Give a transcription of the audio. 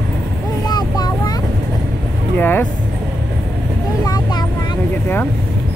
Do you like that one? Yes. Do you like that one? Can I get down?